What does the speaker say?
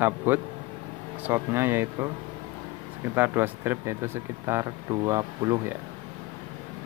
Cabut shortnya yaitu sekitar 2 strip, yaitu sekitar 20 ya.